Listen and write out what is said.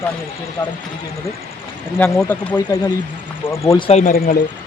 ആണ് എടശ്ശേരി ഗാർഡൻ സ്ഥിതി ചെയ്യുന്നത്. അതിന് അങ്ങോട്ടൊക്കെ പോയി കഴിഞ്ഞാൽ ഈ ബോൾസായി മരങ്ങൾ,